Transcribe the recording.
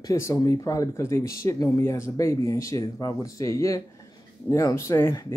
Piss on me, probably because they were shitting on me as a baby and shit. If I would have said yeah, you know what I'm saying?